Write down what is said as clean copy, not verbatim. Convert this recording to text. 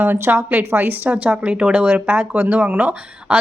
Chocolate 5 star சாக்லேட்டோட ஒரு back வந்து வாங்கினோம்.